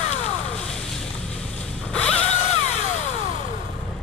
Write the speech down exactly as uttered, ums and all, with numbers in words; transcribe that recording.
(no speech)